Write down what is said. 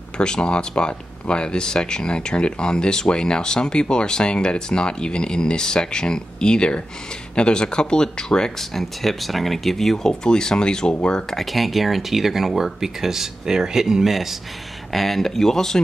Personal hotspot via this section. I turned it on this way. Now some people are saying that it's not even in this section either. Now there's a couple of tricks and tips that I'm going to give you. Hopefully some of these will work. I can't guarantee they're going to work because they're hit and miss. And you also